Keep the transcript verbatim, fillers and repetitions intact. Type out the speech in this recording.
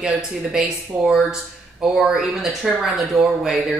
Go to the baseboards or even the trim around the doorway. There's